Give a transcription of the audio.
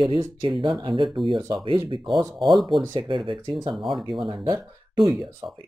Is children under 2 years of age, because all polysaccharide vaccines are not given under 2 years of age.